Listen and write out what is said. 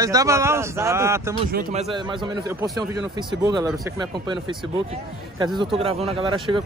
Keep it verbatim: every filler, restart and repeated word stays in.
Mas dava lá uns... Ah, tamo junto, mas é mais ou menos... Eu postei um vídeo no Facebook, galera. Você que me acompanha no Facebook, que às vezes eu tô gravando, a galera chega.